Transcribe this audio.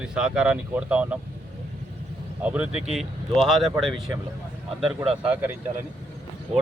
సహకారాన్ని కోరుతా ఉన్నాం. అభివృద్ధికి దోహదపడే విషయంలో అందరూ కూడా సహకరించాలని.